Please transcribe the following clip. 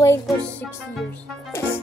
Playing for 6 years.